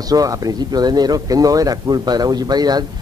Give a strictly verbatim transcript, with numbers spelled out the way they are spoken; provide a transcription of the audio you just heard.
Pasó a principios de enero, que no era culpa de la municipalidad.